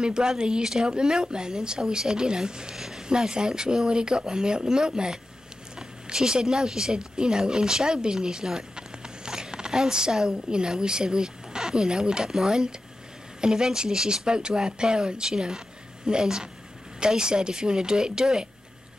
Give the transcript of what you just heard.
My brother used to help the milkman, and so we said, you know, no thanks, we already got one, we helped the milkman. She said no, she said, you know, in show business, like. And so, you know, we said, we don't mind. And eventually she spoke to our parents, you know, and they said, if you want to do it, do it.